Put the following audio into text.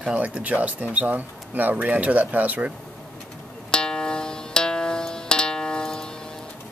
Kind of like the Jaws theme song. Now re-enter that password.